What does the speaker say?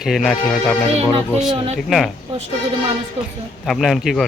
খেয়ে না খেয়ে হয়তো আপনাকে বড় খেয়ে না খেয়ে অনেক করছে, ঠিক না? কষ্ট করে মানুষ করছে। আপনি এখন কি করেন?